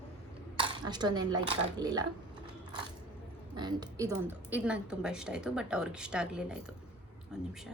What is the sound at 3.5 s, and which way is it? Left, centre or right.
Speech, centre.